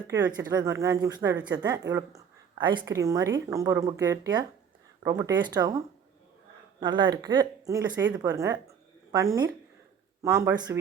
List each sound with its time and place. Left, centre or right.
0.1 s speech: centre